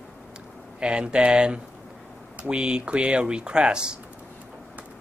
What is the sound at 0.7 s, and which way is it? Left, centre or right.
Speech, centre.